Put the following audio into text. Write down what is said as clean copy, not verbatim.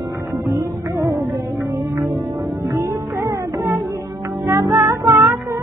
बीत गई सब बात।